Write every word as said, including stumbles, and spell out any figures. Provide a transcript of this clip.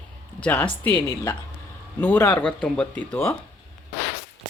ಜಾಸ್ತಿ ಏನಿಲ್ಲ, ನೂರ ಅರವತ್ತೊಂಬತ್ತಿತ್ತು.